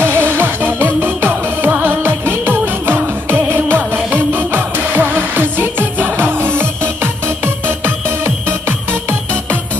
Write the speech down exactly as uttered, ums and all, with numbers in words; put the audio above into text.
我来练武功，我来轻舞英雄，我来练武功，我就是这种。